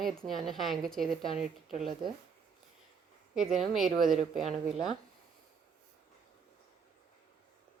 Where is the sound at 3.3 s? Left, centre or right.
Centre.